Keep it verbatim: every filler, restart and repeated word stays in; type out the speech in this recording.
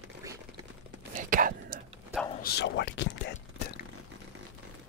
Oui, Negan dans The Walking Dead.